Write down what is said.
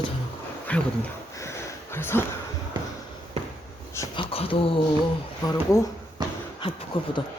잘하고 그러거든요. 그래서 슈퍼카도 빠르고 하프커보다.